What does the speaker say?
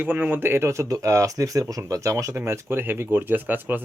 শিফনের মধ্যে এটা হচ্ছে স্লিভসের পোর্শনটা, জামার সাথে ম্যাচ করে হেভি গর্জিয়াস কাজ করা আছে।